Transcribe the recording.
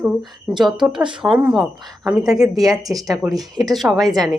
যতটা সম্ভব আমি তাকে দেওয়ার চেষ্টা করি, এটা সবাই জানে।